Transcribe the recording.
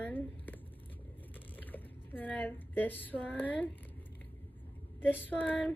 And then I have this one, this one.